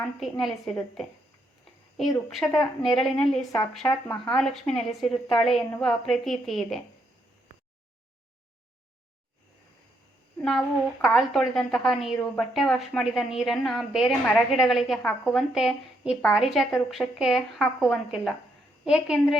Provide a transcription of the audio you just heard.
ಶಾಂತಿ ನೆಲೆಸಿರುತ್ತೆ. ಈ ವೃಕ್ಷದ ನೆರಳಿನಲ್ಲಿ ಸಾಕ್ಷಾತ್ ಮಹಾಲಕ್ಷ್ಮಿ ನೆಲೆಸಿರುತ್ತಾಳೆ ಎನ್ನುವ ಪ್ರತೀತಿ ಇದೆ. ನಾವು ಕಾಲು ತೊಳೆದಂತಹ ನೀರು, ಬಟ್ಟೆ ವಾಶ್ ಮಾಡಿದ ನೀರನ್ನು ಬೇರೆ ಮರಗಿಡಗಳಿಗೆ ಹಾಕುವಂತೆ ಈ ಪಾರಿಜಾತ ವೃಕ್ಷಕ್ಕೆ ಹಾಕುವಂತಿಲ್ಲ. ಏಕೆಂದರೆ.